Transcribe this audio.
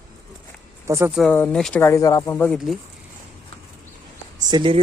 तसंच नेक्स्ट गाडी जर आपण बघितली, सेलेरिओ.